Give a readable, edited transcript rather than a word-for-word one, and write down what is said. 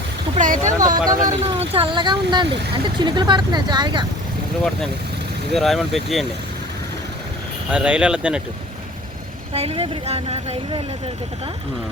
ఇప్పుడైతే వాతావరణం చల్లగా ఉందండి, అంటే చినుకులు పడుతున్నాయి జాయిగా. చినుకులు పడుతుంది. ఇది రాజమండ్రి బ్రిడ్జి అండి. అది రైలు వెళ్ళొద్దు అన్నట్టు. రైల్వే వెళ్ళదు కదా.